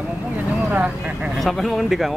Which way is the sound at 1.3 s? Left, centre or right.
Centre.